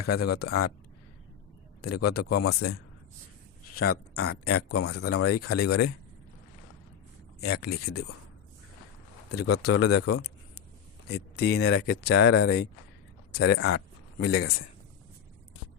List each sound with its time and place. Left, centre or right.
0.0 s speech: left
1.8 s speech: left
3.8 s speech: left
7.7 s speech: left
9.3 s speech: left
11.1 s speech: left
13.4 s speech: left